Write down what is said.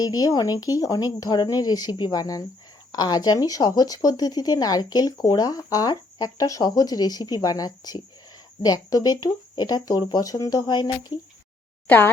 দিয়ে অনেকেই অনেক ধরনের রেসিপি বানান। আজ আমি সহজ পদ্ধতিতে নারকেল কোড়া আর একটা সহজ রেসিপি বানাচ্ছি। দেখ তো বেটু, এটা তোর পছন্দ হয় নাকি? তার।